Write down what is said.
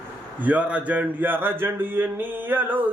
ఎర్రజెండు ఎర్రజెండు ఎన్నియలో.